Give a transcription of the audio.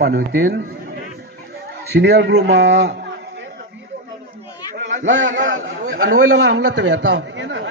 Pan utin. Senior group ma. La, anoi langa hung la te ve ta.